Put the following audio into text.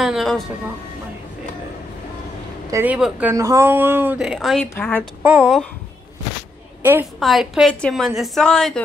And I also got my favorite teddy, but can hold the iPad, or if I put him on the side.